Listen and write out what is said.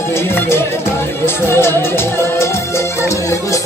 Değil mi? Duygusal.